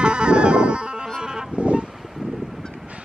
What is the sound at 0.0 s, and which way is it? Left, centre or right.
Music, right.